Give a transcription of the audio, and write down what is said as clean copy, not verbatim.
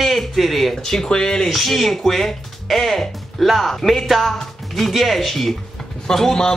Lettere. 5 lettere. 5 è la metà di 10. Mamma.